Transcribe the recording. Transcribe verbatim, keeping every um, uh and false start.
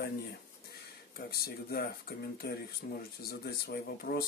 Как всегда, в комментариях сможете задать свои вопросы.